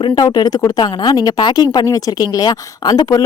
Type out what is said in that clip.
Print out எடுத்து கொடுத்தாங்கன்னா நீங்கள் பேக்கிங் பண்ணி வச்சிருக்கீங்க இல்லையா, அந்த பொருள்.